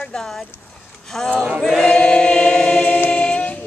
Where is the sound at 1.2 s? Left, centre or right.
Centre.